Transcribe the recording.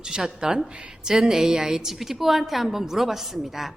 주셨던 Gen AI GPT-4한테 한번 물어봤습니다.